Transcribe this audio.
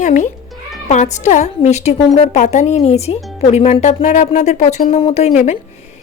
আমি 5টা মিষ্টি কুমড়োর পাতা নিয়ে নিয়েছি। পরিমাণটা আপনারা আপনাদের পছন্দ মতোই নেবেন।